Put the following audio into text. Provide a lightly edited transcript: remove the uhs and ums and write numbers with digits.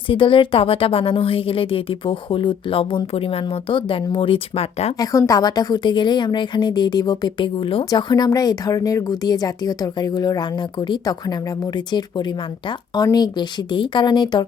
শীতলের তাওয়াটা বানানো হয়ে গেলে দিয়ে দিব হলুদ, লবণ পরিমাণ মতো, দেন মরিচ বাটা। এখন তাওয়াটা ফুটে গেলেই আমরা এখানে দিয়ে দিব পেঁপেগুলো। যখন আমরা এ ধরনের গুদিয়ে জাতীয় তরকারিগুলো রান্না করি তখন আমরা মরিচের পরিমাণটা অনেক বেশি দিই, কারণ এই